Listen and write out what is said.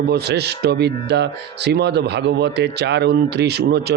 সর্বশ্রেষ্ঠ বিদ্যা। শ্রীমদ্ ভাগবতে 4:29-39।